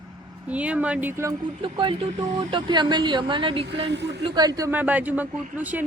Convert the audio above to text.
એ મારા દીકરાને કૂટલું કરતું હતું. તો ફેમિલી, અમારા દીકરાને કૂટલું કરતું, અમારા બાજુમાં કૂટલું છે.